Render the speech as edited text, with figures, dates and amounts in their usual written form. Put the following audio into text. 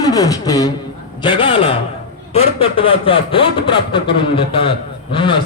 गोष्टी जगाला परतत्वाचा बोध प्राप्त करून देतात. म्हणून.